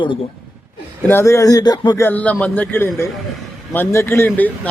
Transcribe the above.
കൊടുക്കും. പിന്നെ അത് കഴിഞ്ഞിട്ട് നമുക്ക് എല്ലാം മഞ്ഞക്കിളിയുണ്ട്.